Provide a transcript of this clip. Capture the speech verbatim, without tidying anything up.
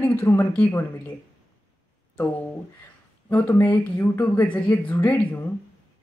Through मन की कौन मिले। तो वो तो मैं एक यूट्यूब के जरिए जुड़ेड़ी हूँ।